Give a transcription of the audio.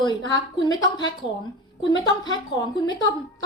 ยนะคะ คุณไม่ต้องแพ็คของ คุณไม่ต้องแพ็คของ คุณไม่ต้อง